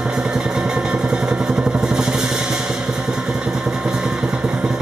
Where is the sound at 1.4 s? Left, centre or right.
Centre.